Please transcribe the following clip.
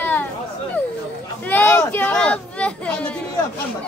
ليش يا رب؟ محمد يا محمد.